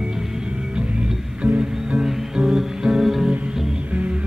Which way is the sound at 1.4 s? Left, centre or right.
Right.